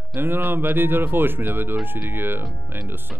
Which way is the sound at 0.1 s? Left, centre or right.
Right.